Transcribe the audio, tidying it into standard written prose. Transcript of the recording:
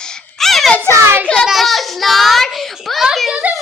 Evet arkadaşlar. Bugün